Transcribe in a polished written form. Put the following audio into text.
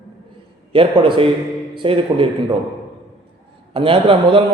ஏற்பாடு செய்து கொண்டிருக்கின்றோம். அந்த நேரத்தில் முதல்.